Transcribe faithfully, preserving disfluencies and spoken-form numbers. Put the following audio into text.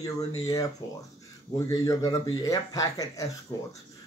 You're in the Air Force. You're gonna be air packet escorts.